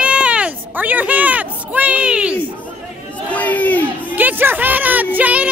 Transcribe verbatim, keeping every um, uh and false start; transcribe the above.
Is or your hips. Squeeze. Squeeze. Get your head up, Jaden.